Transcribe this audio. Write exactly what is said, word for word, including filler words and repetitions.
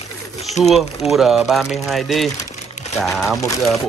Shure U R ba mươi hai D, cả một bộ.